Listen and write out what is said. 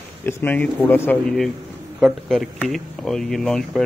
इसमें ही थोड़ा सा ये कट करके और ये लॉन्च पैड।